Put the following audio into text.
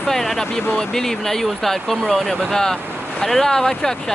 Find other people who believe in you start come round here because the law of attraction.